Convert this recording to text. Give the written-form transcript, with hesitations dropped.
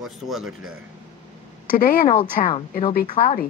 What's the weather today? Today in Old Town, it'll be cloudy.